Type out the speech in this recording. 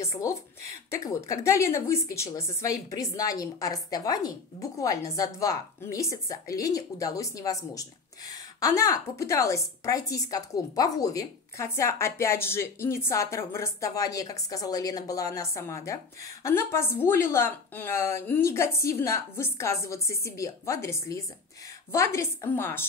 Слов. Так вот, когда Лена выскочила со своим признанием о расставании, буквально за 2 месяца Лене удалось невозможное. Она попыталась пройтись катком по Вове, хотя, опять же, инициатором расставания, как сказала Лена, была она сама, да? Она позволила негативно высказываться себе в адрес Лизы, в адрес Маши.